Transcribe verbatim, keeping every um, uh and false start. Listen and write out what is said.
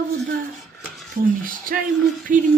Вода, поміщаємо пельмені.